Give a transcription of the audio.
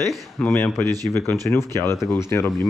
Bo miałem powiedzieć i wykończeniówki, ale tego już nie robimy.